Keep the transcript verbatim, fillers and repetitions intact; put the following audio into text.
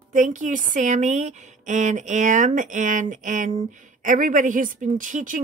Thank you, Sammy and Em and, and everybody who's been teaching.